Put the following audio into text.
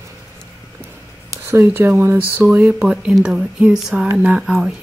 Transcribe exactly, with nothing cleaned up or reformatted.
So you just want to sew it, but in the inside, not out.